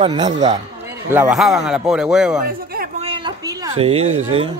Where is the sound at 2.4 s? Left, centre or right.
Right.